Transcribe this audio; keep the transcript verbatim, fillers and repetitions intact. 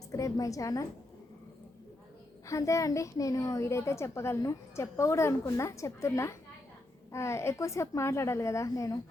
Subscribe my channel. అంతే అండి, నేను ఇదైతే చెప్పగలను. చెప్పకూడదు అనుకున్నా, చెప్తున్నా. ఎక్కువసేపు మాట్లాడాలి కదా నేను.